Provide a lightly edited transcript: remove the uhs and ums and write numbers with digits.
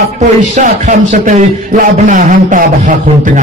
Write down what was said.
poi sha kham shatei la bna hangta ba ha khun tnga.